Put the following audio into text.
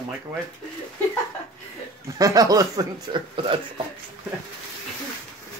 Microwave? Listen to her. That's awesome.